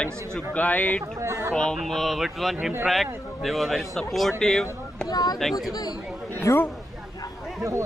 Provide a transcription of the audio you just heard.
Thanks to guide from Whitman Himtrek. They were very supportive. Thank you. You?